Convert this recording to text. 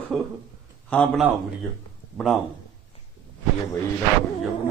हाँ, बनाओ वीडियो, बनाओ। ये भाई रहा वीडियो।